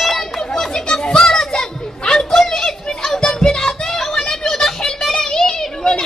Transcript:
النفوس كفارة عن كل إثم أو ذنب عظيم. ولم يضحي الملايين من.